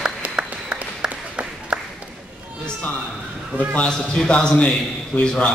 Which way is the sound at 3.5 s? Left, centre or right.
Right.